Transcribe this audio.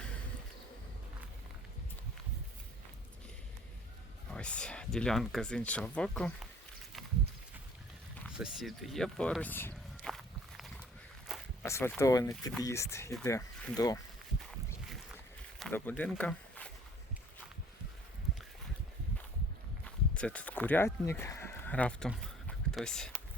Ось ділянка з іншого боку. Сусіди є поруч. Асфальтований під'їзд йде до будинка. Це тут курятник, раптом хтось.